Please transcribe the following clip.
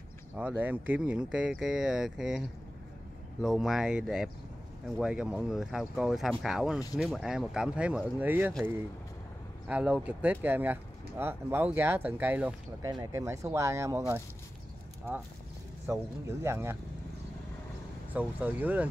Đó, để em kiếm những cái lô mai đẹp em quay cho mọi người coi tham khảo. Nếu mà ai mà cảm thấy mà ưng ý thì alo trực tiếp cho em nha. Đó, em báo giá từng cây luôn. Là cây này cây mã số 3 nha mọi người. Đó, xù cũng dữ dằn nha, xù từ dưới lên.